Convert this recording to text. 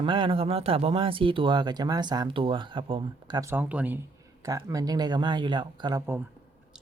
มาเนาะครับเนาะถ้าบ่มา4ตัวก็จะมา3ตัวครับผมครับ2ตัวนี้กะมันจังใดก็มาอยู่แล้วครับผม